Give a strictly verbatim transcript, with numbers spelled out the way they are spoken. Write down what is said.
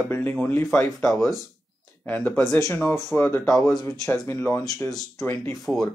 Building only five towers, and the possession of uh, the towers which has been launched is twenty-four.